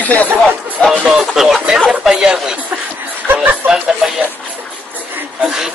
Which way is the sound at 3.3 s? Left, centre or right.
Right.